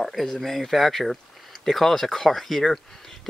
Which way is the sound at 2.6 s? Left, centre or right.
Centre.